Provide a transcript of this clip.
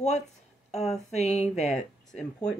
Fourth thing that's important.